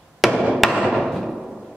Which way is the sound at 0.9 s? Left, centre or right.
Centre.